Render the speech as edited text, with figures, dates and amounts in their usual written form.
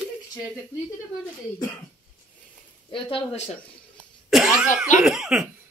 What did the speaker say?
Çerdekliydi de böyle değil. Evet arkadaşlar. Arif ablam.